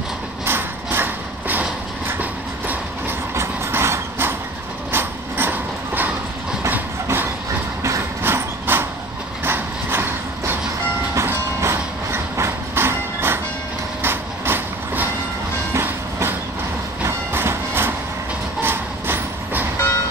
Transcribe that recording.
(no speech)